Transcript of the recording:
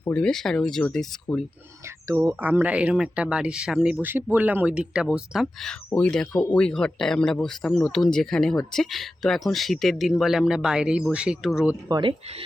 পরিবেশ। আর ওই যে ওদের স্কুল। তো আমরা এরম একটা বাড়ির সামনে বসি, বললাম ওই দিকটা বসতাম। ওই দেখো ওই ঘরটায় আমরা বসতাম, নতুন যেখানে হচ্ছে। তো এখন শীতের দিন বলে আমরা বাইরেই বসে, একটু রোদ পড়ে।